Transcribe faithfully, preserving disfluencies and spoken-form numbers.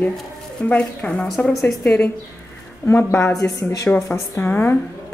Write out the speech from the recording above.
Não vai ficar, não. Só pra vocês terem uma base assim. Deixa eu afastar.